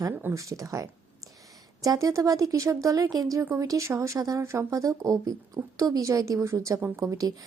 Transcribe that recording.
অনুষ্ঠিত হয়। জাতীয়তাবাদী কৃষক দলের কেন্দ্রীয় কমিটির সহ সাধারণ সম্পাদক ও উক্ত বিজয় দিবস উদযাপন কমিটির।